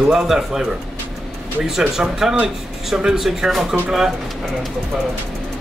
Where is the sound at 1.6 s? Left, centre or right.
Centre.